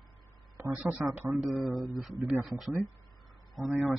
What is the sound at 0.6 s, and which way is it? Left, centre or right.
Speech, right.